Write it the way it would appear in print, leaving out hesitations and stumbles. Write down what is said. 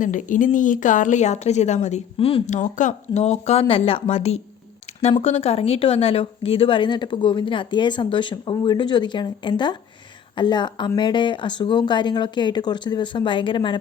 ഇനി നീ ഈ കാറിൽ യാത്ര ചെയ്താൽ മതി. നോക്കാം. നോക്കാന്നല്ല, മതി. നമുക്കൊന്ന് കറങ്ങിയിട്ട് വന്നാലോ? ഗീതു പറയുന്ന കേട്ടപ്പോൾ ഗോവിന്ദിന് അതിയായ സന്തോഷം. അവൻ വീണ്ടും ചോദിക്കുകയാണ്, എന്താ? അല്ല, അമ്മയുടെ അസുഖവും കാര്യങ്ങളൊക്കെ ആയിട്ട് കുറച്ച് ദിവസം ഭയങ്കര.